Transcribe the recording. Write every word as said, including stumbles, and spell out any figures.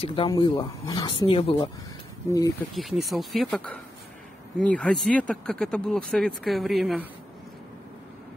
Всегда мыло. У нас не было никаких ни салфеток, ни газеток, как это было в советское время.